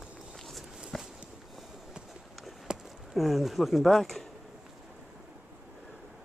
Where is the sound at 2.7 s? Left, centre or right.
Centre.